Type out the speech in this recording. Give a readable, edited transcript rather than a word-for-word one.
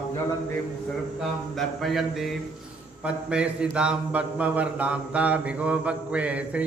ज्वलन्तीं सुलुप्तां दर्पयन्तीं पद्मे स्थितां पद्मवर्णां तामिहो भक्वे.